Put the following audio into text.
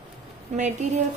Material.